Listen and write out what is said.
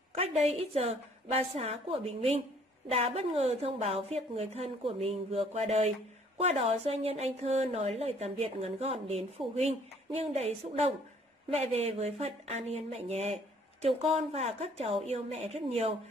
Cách đây ít giờ, bà xã của Bình Minh đã bất ngờ thông báo việc người thân của mình vừa qua đời. Qua đó, doanh nhân Anh Thơ nói lời tạm biệt ngắn gọn đến phụ huynh nhưng đầy xúc động. Mẹ về với Phật an yên mẹ nhẹ. Chúng con và các cháu yêu mẹ rất nhiều.